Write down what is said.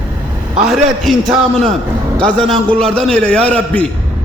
Ahiret intikamını kazanan kullardan eyle ya Rabbi.